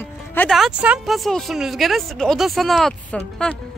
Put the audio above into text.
Hadi at sen, pas olsun Rüzgar'a, o da sana atsın. Hah.